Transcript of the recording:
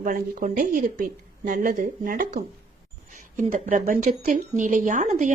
வழங்கிக் கொண்டே இருப்பேன். நல்லது நடக்கும். இந்த பிரபஞ்சத்தில் நிலையானது.